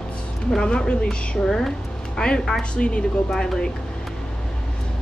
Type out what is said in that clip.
But I'm not really sure. I actually need to go buy like